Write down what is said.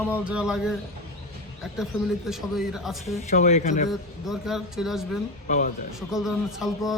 মাল যা লাগে একটা ফ্যামিলিতে সবাই আছে, সবাই এখানে যাদের দরকার চলে আসবেন, পাওয়া যায়। সকল ধরনের চাল পাওয়া।